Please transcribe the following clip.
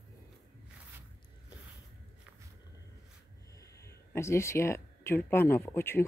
А здесь я тюльпанов очень